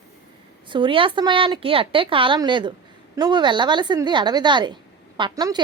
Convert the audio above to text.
సూర్యాస్తమయానికి అట్టే కాలం లేదు. నువ్వు వెళ్ళవలసింది అడవిదారి. పట్నం.